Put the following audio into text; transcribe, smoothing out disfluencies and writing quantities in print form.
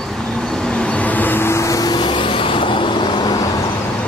(no speech)